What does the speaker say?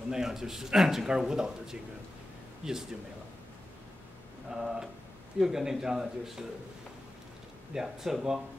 那样就是整个舞蹈的这个意思就没了。右边那张呢，就是两侧光。